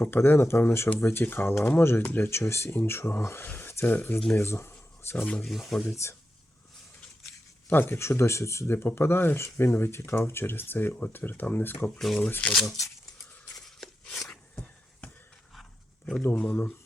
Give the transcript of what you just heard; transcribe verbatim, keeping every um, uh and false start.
Попаде, напевно, щоб витікало, а може, для чогось іншого. Це знизу саме знаходиться. Так, якщо дощ сюди попадає, щоб він витікав через цей отвір, там не скоплювалась вода. Продумано.